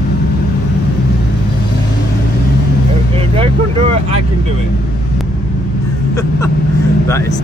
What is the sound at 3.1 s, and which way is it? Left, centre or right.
Speech, centre.